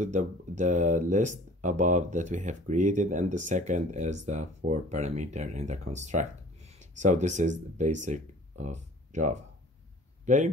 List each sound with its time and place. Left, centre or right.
0.0 s speech: right